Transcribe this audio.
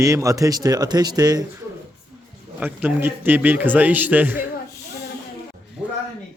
Ateşte, ateşte. Aklım gitti bir kıza işte. Buranın.